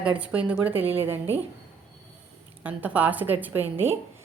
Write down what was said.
గడిచిపోయింది కూడా తెలియలేదండి, అంత ఫాస్ట్ గడిచిపోయింది.